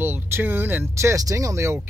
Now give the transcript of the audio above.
Little tune and testing on the old